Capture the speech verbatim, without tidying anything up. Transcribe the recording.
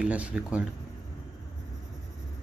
Less required.